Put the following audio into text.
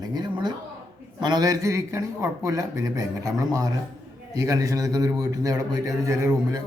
അല്ലെങ്കിൽ നമ്മൾ മനോധൈര്യത്തിൽ ഇരിക്കുകയാണെങ്കിൽ കുഴപ്പമില്ല. പിന്നെ ഇപ്പം എങ്ങോട്ടാ നമ്മൾ മാറുക? ഈ കണ്ടീഷനിൽ നിൽക്കുന്നൊരു വീട്ടിൽ നിന്ന് എവിടെ പോയിട്ട് ഒരു ചെറിയ റൂമിൽ.